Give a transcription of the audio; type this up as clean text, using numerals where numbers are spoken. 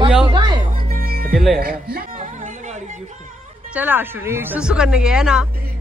अकेले है। चल आशु नहीं सुसु करने गया है ना।